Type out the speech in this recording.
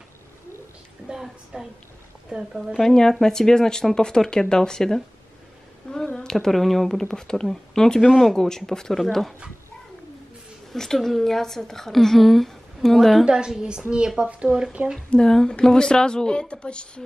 Да, отстань. Так, понятно. А тебе, значит, он повторки отдал все, да? Ну да. Которые у него были повторные. Ну, он тебе много очень повторок дал. Ну, чтобы меняться, это хорошо. Угу. Ну да. вот Тут даже есть не повторки. Да. Ну вы сразу... Это почти.